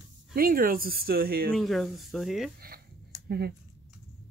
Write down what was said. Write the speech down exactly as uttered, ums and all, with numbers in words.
Mean Girls is still here. Mean Girls is still here. Mm-hmm.